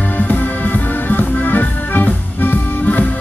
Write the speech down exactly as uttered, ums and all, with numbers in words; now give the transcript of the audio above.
(no speech)